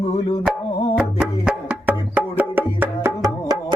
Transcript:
రంగులునో దేహం ఎప్పుడిది రాలునో.